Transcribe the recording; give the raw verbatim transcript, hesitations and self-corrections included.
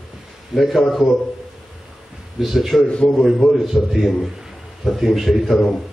Nekako bi se čovjek mogao i boriti sa tim, sa tim šeitanom.